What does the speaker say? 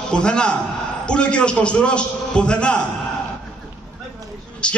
Πουθενά. Πού είναι ο κύριος Κοστούρος; Πουθενά.